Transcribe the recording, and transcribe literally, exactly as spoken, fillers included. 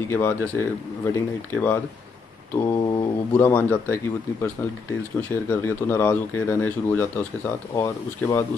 के बाद, जैसे वेडिंग नाइट के बाद, तो वो बुरा मान जाता है कि वो इतनी पर्सनल डिटेल्स क्यों शेयर कर रही है, तो नाराज़ होकर रहने शुरू हो जाता है उसके साथ। और उसके बाद।